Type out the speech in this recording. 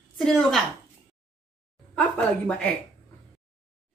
Sini dulu kau. Apa lagi, Mak?